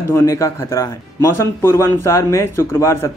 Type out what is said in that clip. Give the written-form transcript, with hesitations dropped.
होने का खतरा है। मौसम पूर्वानुसार में शुक्रवार।